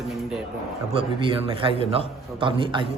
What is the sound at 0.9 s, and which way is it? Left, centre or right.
A man's voice, centre.